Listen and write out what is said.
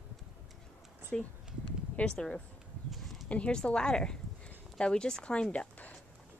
See, here's the roof. And here's the ladder that we just climbed up.